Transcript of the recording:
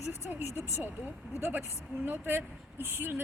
Chcą iść do przodu, budować wspólnotę i silne.